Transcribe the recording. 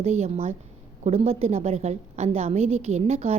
கோதையம்மாள் குடும்பத்து நபர்கள் அந்த அமைதிக்கு என்ன காரணம்?